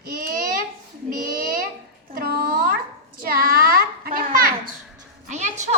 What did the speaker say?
1, 2, 3, 4 અને 5. અહીંયા 6.